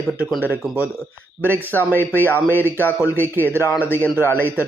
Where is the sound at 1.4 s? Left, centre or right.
Left.